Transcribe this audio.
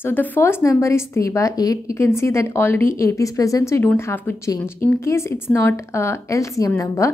So the first number is 3 by 8. You can see that already 8 is present, so you don't have to change. In case it's not a LCM number,